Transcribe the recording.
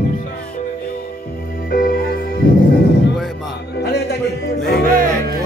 Alguien está aquí.